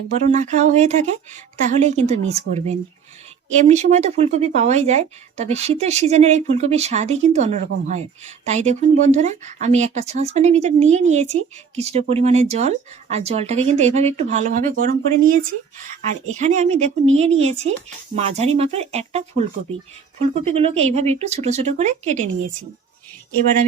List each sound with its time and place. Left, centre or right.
0.3 s speech: right